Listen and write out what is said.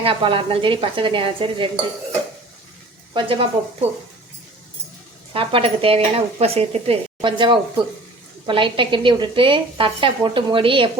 தேங்காய் பாலாக இருந்தாலும் சரி, பச்சை தண்ணியாக இருந்தாலும் சரி, 2. கொஞ்சமாக உப்பு, சாப்பாட்டுக்கு தேவையான உப்பை சேர்த்துட்டு கொஞ்சமாக உப்பு. இப்போ லைட்டாக கிண்டி விட்டுட்டு தட்டை போட்டு மூடி.